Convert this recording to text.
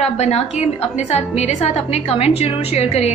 आप बना के अपने साथ, मेरे साथ अपने कमेंट जरूर शेयर करिए।